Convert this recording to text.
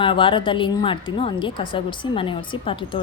ವಾರದಲ್ಲಿ ಹೆಂಗೆ ಮಾಡ್ತೀನೋ ಹಂಗೆ ಕಸ ಗುಡಿಸಿ, ಮನೆ ಒರೆಸಿ, ಪಾತ್ರೆ.